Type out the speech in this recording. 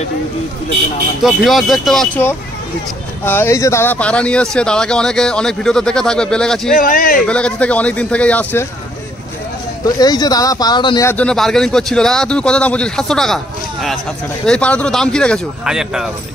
তো ভিউয়ার্স দেখতে পাচ্ছ, এই যে দাদা পাড়া নিয়ে এসছে, দাদাকে অনেকে অনেক ভিডিওতে দেখে থাকবে, বেলেগাছি থেকে অনেক দিন থেকেই আসছে। তো এই যে দাদা পাড়াটা নেওয়ার জন্য বার্গেনিং করছিল, দাদা তুমি কত দাম বলছো? 700 টাকা? হ্যাঁ, 700 টাকা। এই পাড়া দুটো দাম কি রেখেছো? 1000 টাকা বলে।